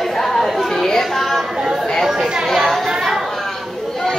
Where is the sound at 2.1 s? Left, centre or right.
Centre.